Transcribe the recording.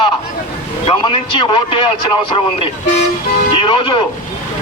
గమనించి ఓటేయాల్సిన అవసరం ఉంది. ఈరోజు.